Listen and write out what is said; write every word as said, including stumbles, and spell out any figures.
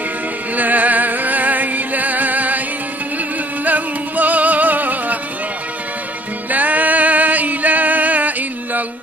لا إله إلا الله، لا إله إلا الله.